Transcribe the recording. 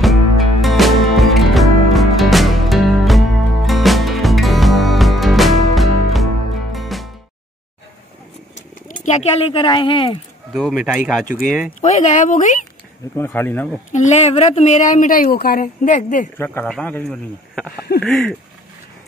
क्या क्या लेकर आए हैं? दो मिठाई खा चुके हैं। ओए गायब हो गई? खाली ना वो। ले व्रत मेरा है, मिठाई वो खा रहे हैं। देख देख क्या कराता है कहीं बनी।